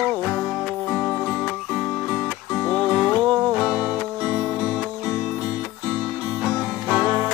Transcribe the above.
โอ้